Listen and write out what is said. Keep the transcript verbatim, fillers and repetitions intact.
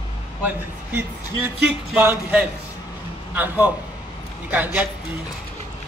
What is it? Hit, hit, kick, bang, head, and hop. You can get the.